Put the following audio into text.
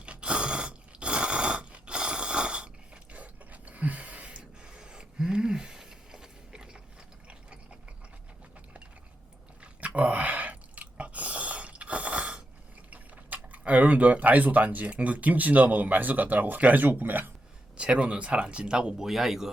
아, 여러분들 다이소 단지 그 김치 넣어 먹으면 맛있을 것 같더라고. 그래가지고 구매. 제로는 살 안 찐다고 뭐야 이거.